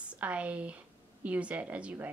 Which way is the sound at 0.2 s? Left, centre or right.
Right.